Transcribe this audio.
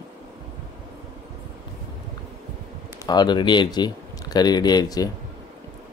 ஆடு ரெடி ஆயிடுச்சு, கறி ரெடி ஆயிடுச்சு.